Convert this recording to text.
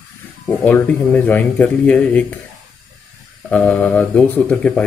वो ऑलरेडी हमने ज्वाइन कर लिया है एक दो सूत्र के।